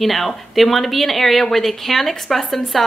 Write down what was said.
You know, they want to be in an area where they can express themselves.